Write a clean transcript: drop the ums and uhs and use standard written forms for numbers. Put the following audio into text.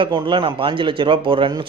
அக்கௌண்ட்டில் நான் 5 லட்ச ரூபா போடுறேன்னு.